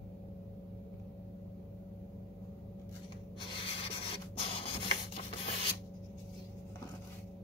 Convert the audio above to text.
(no speech)